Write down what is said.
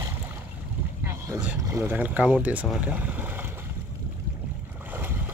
দেখেন কামড় দিয়েছে আমাকে।